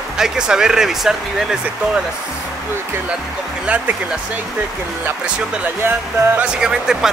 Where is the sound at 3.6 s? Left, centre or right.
Centre.